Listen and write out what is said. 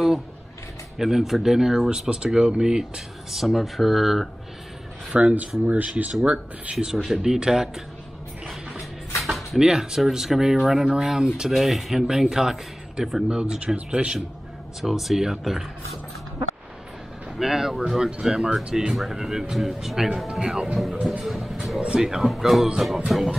And then for dinner, we're supposed to go meet some of her friends from where she used to work. She used to work at DTAC. And yeah, so we're just gonna be running around today in Bangkok, different modes of transportation. So we'll see you out there. Now we're going to the MRT. We're headed into Chinatown. We'll see how it goes and I'll film.